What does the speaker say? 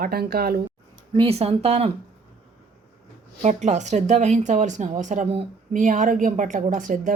ఆటంకాలు, మీ సంతానం పట్ల శ్రద్ధ వహించవలసిన అవసరము, మీ ఆరోగ్యం పట్ల కూడా శ్రద్ధ.